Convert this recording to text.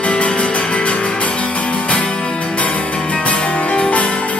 (no speech)